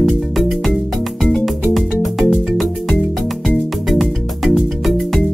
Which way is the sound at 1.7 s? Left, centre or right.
Centre.